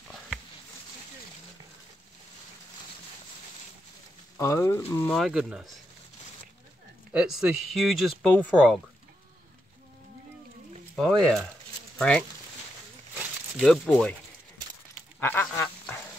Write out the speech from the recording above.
Oh my goodness. It's the hugest bullfrog. Oh yeah. Frank. Good boy. Ah, ah, ah.